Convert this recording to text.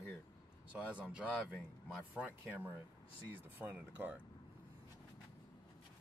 Here. So as I'm driving, my front camera sees the front of the car.